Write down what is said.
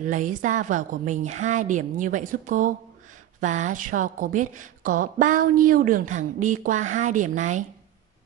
Lấy ra vở của mình hai điểm như vậy giúp cô và cho cô biết có bao nhiêu đường thẳng đi qua hai điểm này.